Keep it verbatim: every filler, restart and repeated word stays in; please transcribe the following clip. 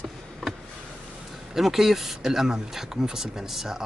المكيف الأمامي بتحكم منفصل بين السائق.